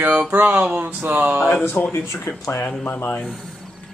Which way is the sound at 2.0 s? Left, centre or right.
Left.